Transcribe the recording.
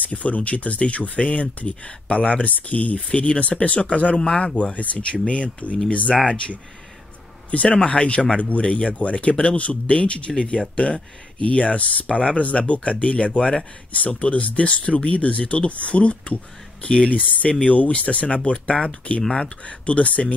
Que foram ditas desde o ventre, palavras que feriram essa pessoa, causaram mágoa, ressentimento, inimizade, fizeram uma raiz de amargura aí agora. Quebramos o dente de Leviatã e as palavras da boca dele agora estão todas destruídas e todo o fruto que ele semeou está sendo abortado, queimado, toda semente.